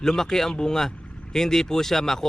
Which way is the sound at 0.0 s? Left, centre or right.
Centre.